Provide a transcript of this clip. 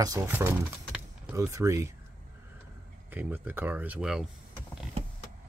Castle from 03 came with the car as well.